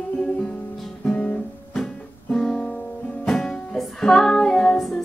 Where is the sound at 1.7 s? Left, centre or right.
Centre.